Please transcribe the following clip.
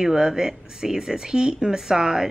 Of it. See, it says heat massage.